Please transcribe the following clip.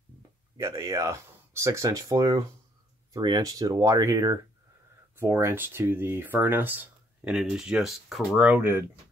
Got a 6-inch flue, 3-inch to the water heater, 4-inch to the furnace, and it is just corroded.